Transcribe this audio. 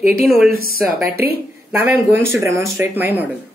18 volts battery. Now I am going to demonstrate my model.